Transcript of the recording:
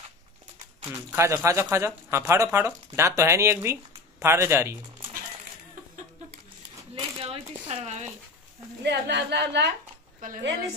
खा जाओ खा जाओ खा जाओ। हाँ फाड़ो फाड़ो, दांत तो है नहीं एक भी, फाड़े जा रही है। ले जाओ। ले ला ला ला।